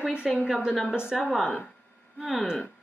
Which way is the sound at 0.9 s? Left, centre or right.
Centre.